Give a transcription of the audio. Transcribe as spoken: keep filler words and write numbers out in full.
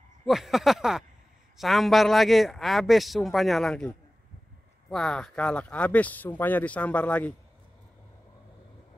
Wah, sambar lagi, habis umpannya lagi. Wah, galak, habis umpannya disambar lagi.